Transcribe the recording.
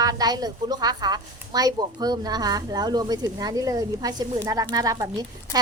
านได้เลยคุณลูกค้าคะไม่บวกเพิ่มนะคะ แล้วรวมไปถึงนะนี่เลยมีผ้าเช็ดมือน่ารักน่ารักแบบนี้แถ